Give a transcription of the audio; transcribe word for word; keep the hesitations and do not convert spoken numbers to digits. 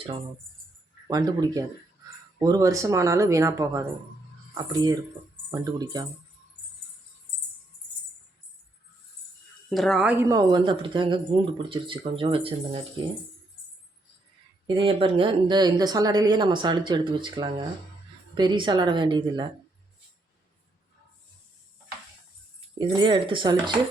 வச்சிடணும். வண்டு பிடிக்காது. ஒரு வருஷமானாலும் வீணாக போகாதுங்க, அப்படியே இருக்கும் வண்டு பிடிக்காம. இந்த ராகி மாவு வந்து அப்படித்தாங்க கூண்டு பிடிச்சிருச்சு கொஞ்சம் வச்சுருந்தங்காட்டிக்கு. இதையே பாருங்க, இந்த இந்த சல்லடையிலேயே நம்ம சலிச்சு எடுத்து வச்சுக்கலாங்க. பெரிய சல்லடை வேண்டியதில்லை. இதுலேயே எடுத்து சலிச்சு.